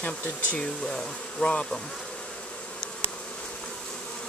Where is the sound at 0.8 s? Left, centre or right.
Centre.